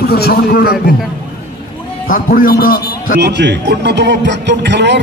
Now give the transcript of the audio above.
স্মরণ করে রাখবো। তারপরেই আমরা অন্যতম প্রাক্তন খেলোয়াড়।